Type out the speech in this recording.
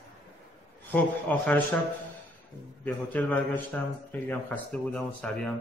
خب، آخر شب به هتل برگشتم، خیلی هم خسته بودم و سریع.